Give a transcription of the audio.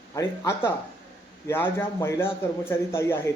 आणि आता या ज्या महिला कर्मचारी ताई आहेत.